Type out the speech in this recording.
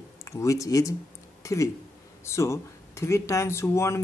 which is 3. So 3 times 1